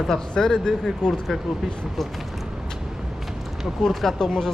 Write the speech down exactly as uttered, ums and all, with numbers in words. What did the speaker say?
Za cztery dychy kurtkę kupić, no to... No kurtka to może.